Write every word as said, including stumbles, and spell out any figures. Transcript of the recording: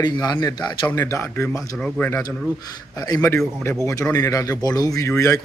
ဒီကိုးနှစ်တာခြောက်နှစ်တာအတွင်းမှာကျွန်တော်တို့ကိုယ်တိုင်ဒါကျွန်တော်တို့အိပ်မက်တွေကိုအကောင်အထည်ဖော်ဝင်ကျွန်တော်အနေနဲ့ဒါဘောလုံးဗီဒီယိုရိုက်